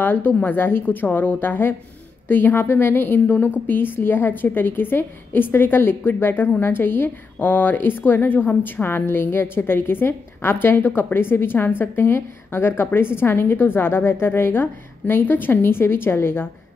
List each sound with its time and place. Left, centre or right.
0.0 s a woman's voice: left